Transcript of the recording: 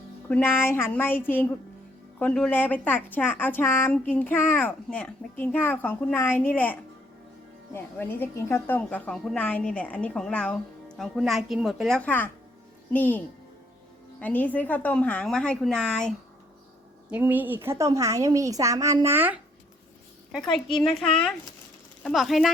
คุณนายหันมาอีกทีคนดูแลไปตักชาเอาชามกินข้าวเนี่ยมากินข้าวของคุณนายนี่แหละ เนี่ย วันนี้จะกินข้าวต้มกับของคุณนายนี่แหละ อันนี้ของเราของคุณนายกินหมดไปแล้วค่ะ นี่ อันนี้ซื้อข้าวต้มหางมาให้คุณนาย ยังมีอีกข้าวต้มหางยังมีอีก3 อันนะ ค่อยๆกินนะคะ แล้วบอกให้นั่ง